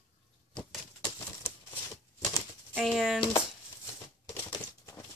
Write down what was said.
And